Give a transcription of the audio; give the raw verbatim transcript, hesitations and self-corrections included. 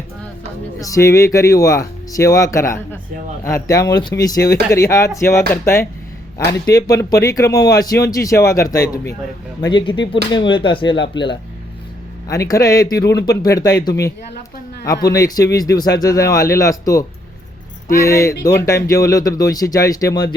सेवेकरी वा, सेवा करा. हा, त्यामुळे तुम्ही सेवेकरी आहात, सेवा करताय आणि ते पण परिक्रमावासियांची सेवा करताय तुम्ही, म्हणजे किती पुण्य मिळत असेल आपल्याला. आणि खरं आहे, ती ऋण पण फेडताय तुम्ही. याला पण. आपण एकशे वीस दिवसाचं जर आलेला असतो, ते दोन टाइम जेवलो तर दोनशे चाळीस टाइम.